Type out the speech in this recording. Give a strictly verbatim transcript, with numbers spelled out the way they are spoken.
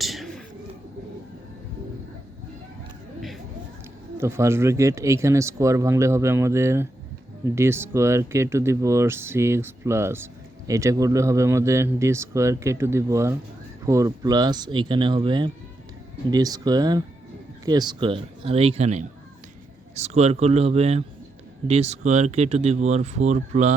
তো first bracket, এইখানে square ভাঙলে হবে আমাদের D square K to the power six plus, এটা করলে হবে আমাদের D square K to the power four plus, এইখানে হবে ডি স্কোয়ার কে স্কোয়ার, আর এইখানে স্কোয়ার করলে হবে D square K to the power four plus.